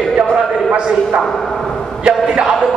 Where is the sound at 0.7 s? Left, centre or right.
Right.